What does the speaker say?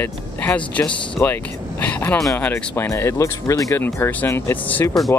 It has just like, I don't know how to explain it. It looks really good in person. It's super glossy.